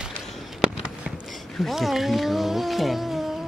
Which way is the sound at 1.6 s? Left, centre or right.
Centre.